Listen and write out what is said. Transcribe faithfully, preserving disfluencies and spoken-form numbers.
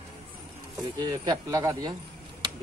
देखिए कैप लगा दिया।